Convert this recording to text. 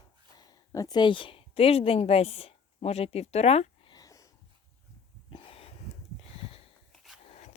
Оцей тиждень весь, може півтора.